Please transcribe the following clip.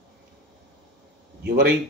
இவரை.